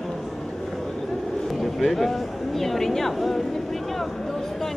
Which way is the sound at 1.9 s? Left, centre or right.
Centre.